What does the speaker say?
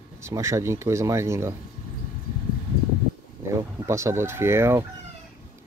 Esse machadinho, que coisa mais linda, ó. Entendeu? Um passador de fiel.